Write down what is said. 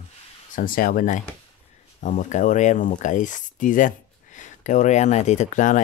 Suncell bên này, một cái Orient và một cái Citizen. Cái Orient này thì thực ra là